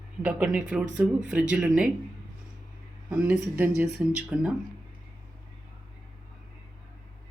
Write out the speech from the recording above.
ఇంకా కొన్ని ఫ్రూట్స్ ఫ్రిడ్జ్లు ఉన్నాయి, అన్నీ సిద్ధం చేసి ఉంచుకున్నా.